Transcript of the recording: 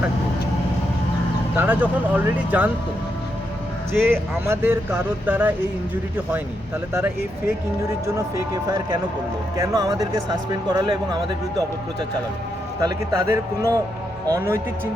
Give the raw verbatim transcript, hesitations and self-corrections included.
থাকবে। তারা যখন অলরেডি জানতো যে আমাদের কারোর দ্বারা এই ইনজুরিটি হয়নি, তাহলে তারা এই ফেক ইনজুরির জন্য ফেক এফআইআর কেন করলো? কেন আমাদেরকে সাসপেন্ড করালো এবং আমাদের বিরুদ্ধে অপপ্রচার চালালো? তাহলে কি তাদের কোনো অনৈতিক চিন্তা?